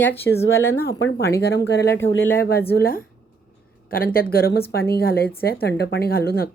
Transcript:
यात शिजवायला ना आपण पाणी गरम करायला ठेवलेलं आहे बाजूला, कारण त्यात गरमच पाणी घालायचं आहे, थंड पाणी घालू नका.